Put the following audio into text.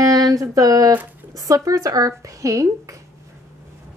And the slippers are pink.